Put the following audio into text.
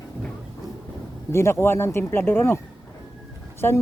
Hindi nakuha ng timplador ano. Saan?